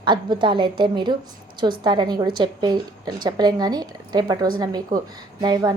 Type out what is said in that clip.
అద్భుతాలైతే మీరు చూస్తారని కూడా చెప్పలేం. కానీ రేపటి రోజున మీకు దైవ.